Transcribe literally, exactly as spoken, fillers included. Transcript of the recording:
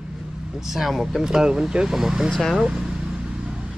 Bánh sau một chấm tư, bánh trước là một chấm sáu.